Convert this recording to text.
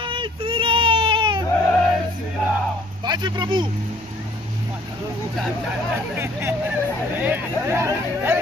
Shriram. Baji Prabhu.